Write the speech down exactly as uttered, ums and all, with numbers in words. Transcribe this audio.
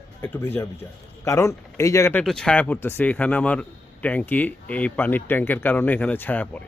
একটু ভেজা ভেজা, কারণ এই জায়গাটা একটু ছায়া পড়তেছে। এখানে আমার ট্যাঙ্কি, এই পানির ট্যাঙ্কের কারণে এখানে ছায়া পড়ে।